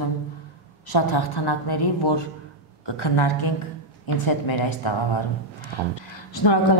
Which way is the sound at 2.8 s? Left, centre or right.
Left.